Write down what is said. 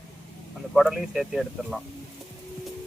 அந்த குடலையும் சேர்த்து எடுத்துடலாம்.